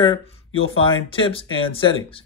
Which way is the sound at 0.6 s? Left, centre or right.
Centre.